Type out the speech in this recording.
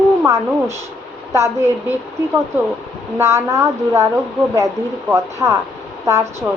মানুষ তাদের ব্যক্তিগত নানা দুরারোগ্য ব্যাধির কথা তার।